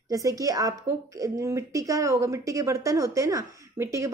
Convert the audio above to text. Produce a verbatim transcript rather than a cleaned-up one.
जैसे कि आपको मिट्टी का होगा, मिट्टी के बर्तन होते हैं ना, मिट्टी के।